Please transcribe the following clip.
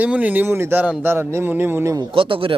নিমুনি নিমুনি, দাঁড়ান দাঁড়ান, নিমু নিমু নিমু। কত করে?